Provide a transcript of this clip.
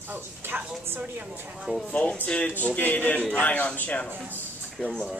Oh, sodium channel. Voltage-gated ion channels.